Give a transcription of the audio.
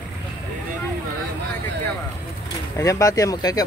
Đi vào đây. Em bao tiền một cái kẹo?